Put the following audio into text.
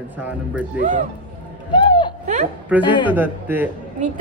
Sa akin ng birthday ko. Presento datte.